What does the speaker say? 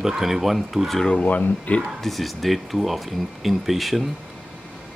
21, 2018. This is day 2 of inpatient.